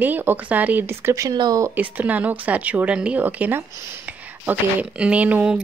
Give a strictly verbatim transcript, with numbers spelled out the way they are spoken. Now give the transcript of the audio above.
ఒకసారి డిస్క్రిప్షన్లో ఇస్తున్నాను, ఒకసారి చూడండి, ఓకేనా? ఓకే, నేను.